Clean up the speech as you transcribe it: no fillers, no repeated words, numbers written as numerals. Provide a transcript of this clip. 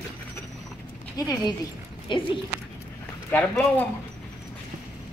Get it, Izzy. Izzy. Gotta blow 'em.